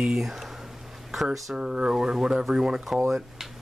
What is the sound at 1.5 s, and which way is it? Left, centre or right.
Speech, right.